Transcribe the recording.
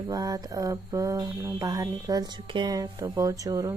बाद अब हम लोग बाहर निकल चुके हैं, तो बहुत जोरों।